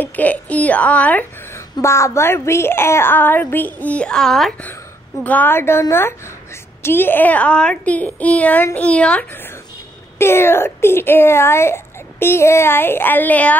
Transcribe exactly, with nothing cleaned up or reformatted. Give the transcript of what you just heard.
K E R, barber, B A R B E R, gardener, G A R D E N E R, tailor, T A I T A I L A R.